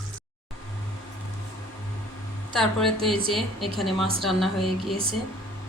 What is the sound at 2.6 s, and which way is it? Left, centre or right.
Speech, centre.